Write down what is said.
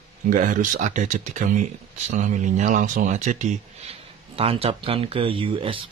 Nggak harus ada jack 3,5 milinya, langsung aja ditancapkan ke USB.